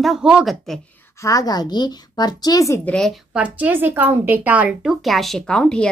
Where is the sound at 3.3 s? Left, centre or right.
Right.